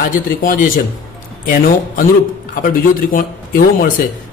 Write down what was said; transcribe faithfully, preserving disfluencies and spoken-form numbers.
આ જે ત્રિકોણ જે છે એનો અનુરૂપ આપણે બીજો ત્રિકોણ એવો મળશે.